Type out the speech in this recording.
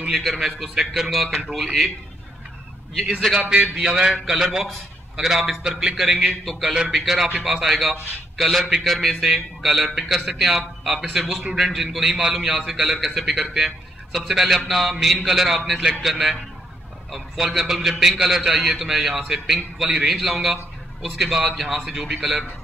लेकर मैं इसको सिलेक्ट करूंगा, कंट्रोल ए। ये इस जगह पे दिया हुआ है कलर बॉक्स, अगर आप इस पर क्लिक करेंगे तो कलर पिकर आपके पास आएगा। कलर पिकर में से कलर पिक कर सकते हैं आप। आप में से वो स्टूडेंट जिनको नहीं मालूम यहाँ से कलर कैसे पिक करते हैं, सबसे पहले अपना मेन कलर आपने सेलेक्ट करना है। फॉर एग्जांपल मुझे पिंक कलर चाहिए तो मैं यहाँ से पिंक वाली रेंज लाऊंगा। उसके बाद यहाँ से जो भी कलर।